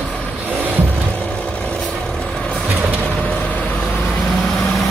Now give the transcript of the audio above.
(no speech)